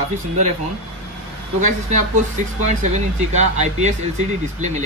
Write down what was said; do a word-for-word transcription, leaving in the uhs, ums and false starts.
काफ़ी सुंदर है फ़ोन। तो गाइस इसमें आपको six point seven इंची का I P S L C D display मिलेगा।